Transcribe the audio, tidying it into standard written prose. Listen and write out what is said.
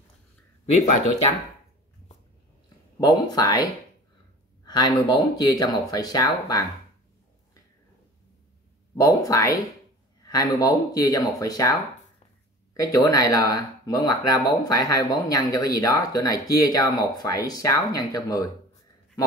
Viết vào chỗ chấm. 4,24 chia cho 1,6 bằng 4,24 chia cho 1,6. Cái chỗ này là mở ngoặc ra 4,24 nhân cho cái gì đó, chỗ này chia cho 1,6 nhân cho 10.